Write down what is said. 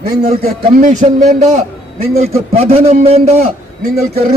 നിങ്ങൾക്ക് കമ്മീഷൻ വേണ്ട, നിങ്ങൾക്ക് പഠനം വേണ്ട, നിങ്ങൾക്ക്.